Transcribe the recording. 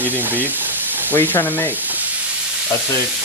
Eating beef. What are you trying to make? I take